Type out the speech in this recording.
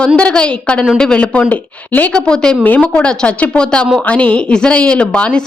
తొందరగా ఇక్కడ నుండి వెళ్ళిపోండి, లేకపోతే మేము కూడా చచ్చిపోతాము అని ఇజ్రాయేలు బానిస.